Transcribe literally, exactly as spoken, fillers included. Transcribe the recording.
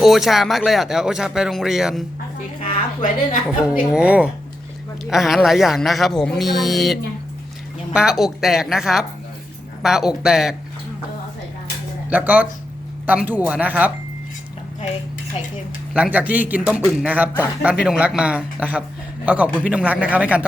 โอชามากเลยอะแต่โอชาไปโรงเรียน สวัสดีครับสวยด้วยนะ โอ้โห อาหารหลายอย่างนะครับผมมีปลาอกแตกนะครับ ปลาอกแตก แล้วก็ตำถั่วนะครับ ไข่ไข่เค็ม หลังจากที่กินต้มอึ่งนะครับ จากบ้านพี่นงรักมานะครับก็ขอบคุณพี่นงรักนะครับให้การ